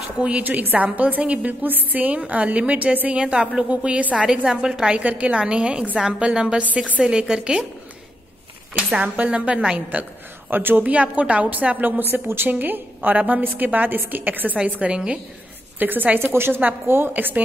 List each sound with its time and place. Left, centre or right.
0.2 s a woman's voice: right
8.9 s a woman's voice: right
10.5 s a woman's voice: right
14.6 s a woman's voice: centre
15.8 s a woman's voice: right